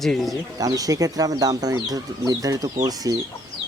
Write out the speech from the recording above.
জি জি জি। তা আমি সেক্ষেত্রে আমি দামটা নির্ধারিত করছি।